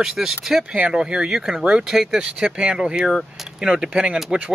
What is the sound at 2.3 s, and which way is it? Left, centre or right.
Speech, right.